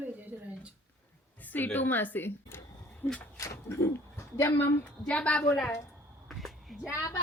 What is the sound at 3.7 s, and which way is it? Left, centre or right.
Speech, left.